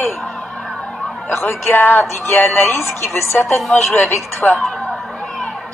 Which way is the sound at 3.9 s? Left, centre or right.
Left.